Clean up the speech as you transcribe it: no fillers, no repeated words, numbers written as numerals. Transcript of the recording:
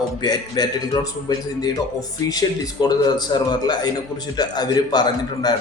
ബാറ്റിൽ grounds mobiles ഇന്ത്യയുടെ official Discord സെർവറിൽ അതിനെക്കുറിച്ചിട്ട് അവർ പറഞ്ഞിട്ടുണ്ടായിരുന്നു.